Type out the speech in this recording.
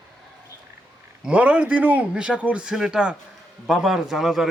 মরার দিনও নেশাখোর ছেলেটা বাবার জানাজার।